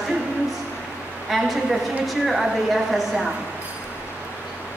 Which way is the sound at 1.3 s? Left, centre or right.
Centre.